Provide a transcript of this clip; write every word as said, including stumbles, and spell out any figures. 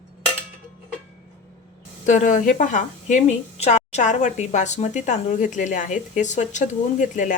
तर हे पहा, हे मी चार चार वाटी बासमती तांदूळ घेतलेले आहेत. हे स्वच्छ धुवून घेतलेले.